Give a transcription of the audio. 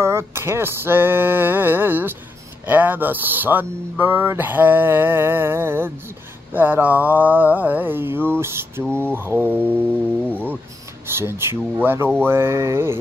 Kisses and the sunburned hands that I used to hold. Since you went away.